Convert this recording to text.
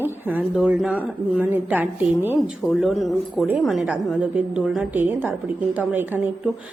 দোলনা মানে টেনে ঝোলন করে, মানে রাধামাধবের দোলনা টেনে তারপরে কিন্তু আমরা এখানে একটু